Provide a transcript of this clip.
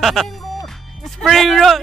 Spring roll.